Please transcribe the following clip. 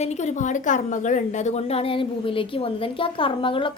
എനിക്ക് ഒരുപാട് കർമ്മങ്ങളുണ്ട്, അതുകൊണ്ടാണ് ഞാൻ ഭൂമിയിലേക്ക് വന്നത്. എനിക്ക് ആ കർമ്മങ്ങളൊക്കെ